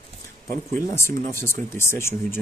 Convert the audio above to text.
Paulo Coelho nasceu em 1947 no Rio de